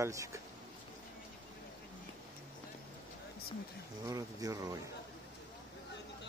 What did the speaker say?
Альчик. Посмотрим. Город-герой.